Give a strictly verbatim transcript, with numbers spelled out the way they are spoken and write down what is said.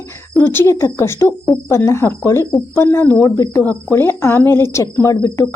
ರುಚಿಗೆ ತಕ್ಕಷ್ಟು ಉಪ್ಪನ್ನು ಹಾಕ್ಕೊಳ್ಳಿ. ಉಪ್ಪನ್ನು ನೋಡಿಬಿಟ್ಟು ಹಾಕ್ಕೊಳ್ಳಿ, ಆಮೇಲೆ ಚೆಕ್ ಮಾಡಿಬಿಟ್ಟು.